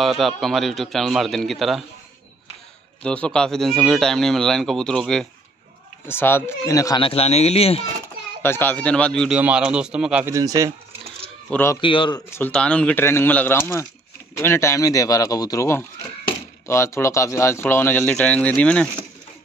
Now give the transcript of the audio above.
स्वागत है आपका हमारे यूट्यूब चैनल में हर दिन की तरह। दोस्तों काफ़ी दिन से मुझे टाइम नहीं मिल रहा है इन कबूतरों के साथ इन्हें खाना खिलाने के लिए। आज काफ़ी दिन बाद वीडियो में आ रहा हूँ दोस्तों। मैं काफ़ी दिन से रॉकी और सुल्तान उनकी ट्रेनिंग में लग रहा हूँ मैं, तो इन्हें टाइम नहीं दे पा रहा कबूतरों को। तो आज थोड़ा उन्हें जल्दी ट्रेनिंग दे दी मैंने।